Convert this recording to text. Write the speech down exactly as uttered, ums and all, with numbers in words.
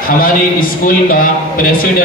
हमारे स्कूल का प्रेसिडेंट।